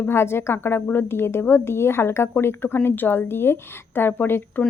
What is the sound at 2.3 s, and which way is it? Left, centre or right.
Speech, left.